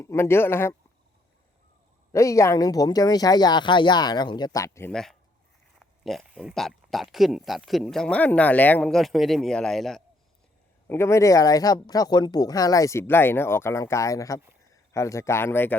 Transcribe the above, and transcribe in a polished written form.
มันเยอะนะครับ แล้วอีกอย่างหนึ่งผมจะไม่ใช้ยาฆ่าหญ้านะผมจะตัดเห็นไหม เนี่ยผมตัดขึ้นตัดขึ้นจังมันหน้าแล้งมันก็ไม่ได้มีอะไรแล้ว มันก็ไม่ได้อะไรถ้าคนปลูก5 ไร่10 ไร่นะออกกำลังกายนะครับ ข้าราชการวัยเก